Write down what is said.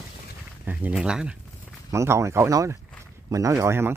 Nhìn đèn lá nè. Mãng thon này khỏi nói nè. Mình nói rồi ha, mãng.